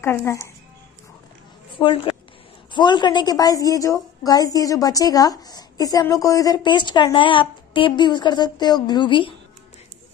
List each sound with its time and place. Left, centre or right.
0.0 s a woman's voice: centre
1.8 s a woman's voice: left